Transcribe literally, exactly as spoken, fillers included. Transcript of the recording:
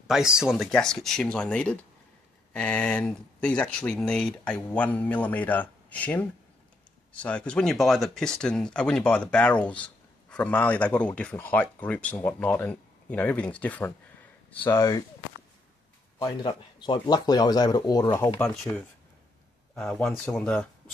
Base cylinder gasket shims I needed, and these actually need a one millimeter shim. So, because when you buy the pistons, uh, when you buy the barrels from Mahle, they've got all different height groups and whatnot, and you know, everything's different. So I ended up, so I, luckily I was able to order a whole bunch of uh, one cylinder.